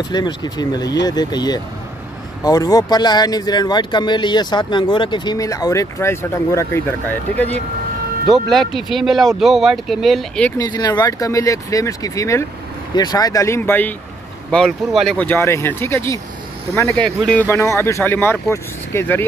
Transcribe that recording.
Flemish की female है, ये देख ये। और वो पला है New Zealand white का मेल, ये साथ में अंगोरा की फीमेल और एक try set angora का इधर का है, ठीक है जी। दो ब्लैक की फीमेल और दो वाइट के मेल, एक New Zealand white का मेल, एक फ्लेमिश की फीमेल। ये शायद अलीम भाई बहावलपुर वाले को जा रहे हैं, ठीक है जी। तो मैंने कहा एक वीडियो भी बनाऊँ। अभी शालीमार कोच के ज़रिए।